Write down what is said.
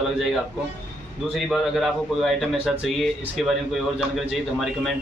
लग जाएगा आपको। दूसरी बात, अगर आपको कोई आइटम ऐसा चाहिए, इसके बारे में कोई और जानकारी चाहिए तो हमारे कमेंट।